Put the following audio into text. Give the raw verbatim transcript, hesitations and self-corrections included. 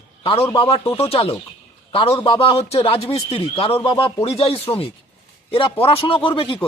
কারোর বাবা টোটো চালক, কারোর বাবা হচ্ছে রাজমিস্ত্রি, কারোর বাবা পরিযায়ী শ্রমিক। এরা পড়াশুনো করবে কি করে?